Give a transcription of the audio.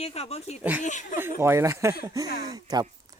ค่ะบ่คิดที่ ปล่อยนะ ครับ